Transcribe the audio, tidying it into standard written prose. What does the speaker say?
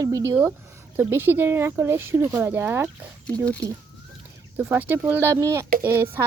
Video. তো বেশি দেরি না করে শুরু করা যাক ভিডিওটি। তো first of all আমি।